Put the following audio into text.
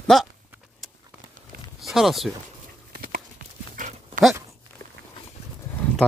나! 살았어요. 에?